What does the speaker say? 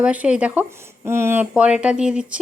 এই দেখো পরেটা দিয়ে দিচ্ছি।